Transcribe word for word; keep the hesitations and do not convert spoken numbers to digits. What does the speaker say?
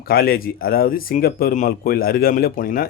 College, அதாவது சிங்கப்பெருமாள் கோயில் அருகாமையிலே போனீங்கன்னா.